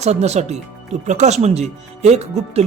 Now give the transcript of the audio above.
साधण्यासाठी तो प्रकाश म्हणजे एक गुप्त.